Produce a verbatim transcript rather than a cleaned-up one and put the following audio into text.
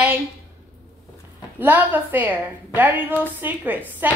Love affair, dirty little secret, sex.